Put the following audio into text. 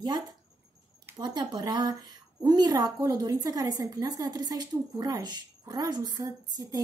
Poate apărea un miracol, o dorință care se împlinească, dar trebuie să ai și tu un curaj. Curajul să te